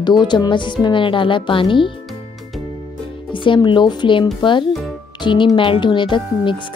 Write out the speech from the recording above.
2 चम्मच इसमें मैंने डाला है पानी। इसे हम लो फ्लेम पर चीनी मेल्ट होने तक मिक्स।